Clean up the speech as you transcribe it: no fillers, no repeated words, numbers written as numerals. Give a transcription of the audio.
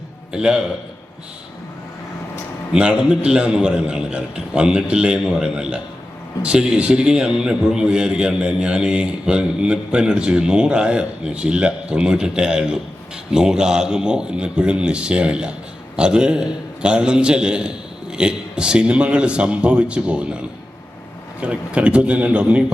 എല്ലാ നടന്നിട്ടില്ല എന്ന് പറയുന്നതാണ് കറക്റ്റ്, വന്നിട്ടില്ല എന്ന് പറയുന്നതല്ല. ശരിക്കും ഞാൻ എപ്പോഴും വിചാരിക്കാറുണ്ട്, ഞാൻ ഈ ഇപ്പം ഇന്നിപ്പം എന്നോട് ചോദിച്ചു 100 ആയോ എന്ന് ചോദിച്ചു. ഇല്ല, 98 ആയുള്ളൂ. 100 ആകുമോ എന്നിപ്പോഴും നിശ്ചയമില്ല. അത് കാരണം വെച്ചാൽ സിനിമകൾ സംഭവിച്ചു പോകുന്നതാണ്. ഇപ്പം തന്നെ ഡൊമിനിക്.